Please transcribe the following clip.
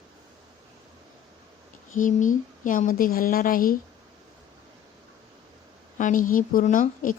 हे मी यामध्ये घालणार आहे आणि हे पूर्ण एक.